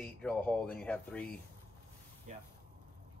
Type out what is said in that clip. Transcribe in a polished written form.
Drill a hole, then you have three. Yeah.